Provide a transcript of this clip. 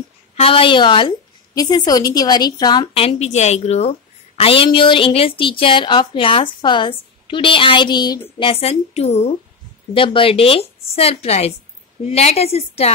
How are you all? This is Soni Tiwari from NPJI Group. I am your English teacher of class first. Today I read lesson 2, The Birthday Surprise. Let us start.